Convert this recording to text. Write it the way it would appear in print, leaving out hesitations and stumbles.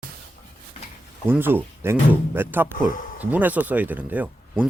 온수, 냉수, 메타폴 구분해서 써야 되는데요.